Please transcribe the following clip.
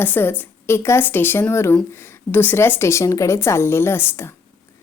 असंच एका स्टेशनवरून दुसऱ्या स्टेशनकडे चाललेलं असतं.